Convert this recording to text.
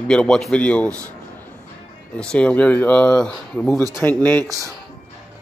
Be able to watch videos. Let's see, I'm going to remove this tank next.